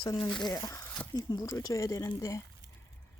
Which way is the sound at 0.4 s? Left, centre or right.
Centre.